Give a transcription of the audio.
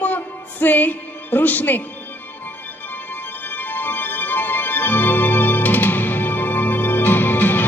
Цей рушник.